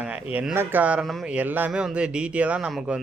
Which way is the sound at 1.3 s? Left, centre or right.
Right.